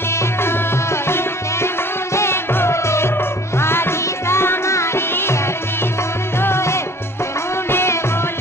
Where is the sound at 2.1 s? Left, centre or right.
Left.